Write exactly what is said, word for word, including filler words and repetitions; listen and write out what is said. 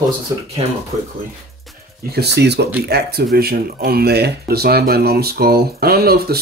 Closer to the camera quickly. You can see it's got the Activision on there, designed by Numskull. I don't know if the